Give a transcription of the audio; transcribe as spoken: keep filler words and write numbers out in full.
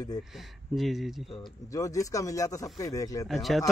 देखते हैं। जी जी जी। तो जो जिसका मिल जाता सबका ही देख लेते हैं। अच्छा। तो।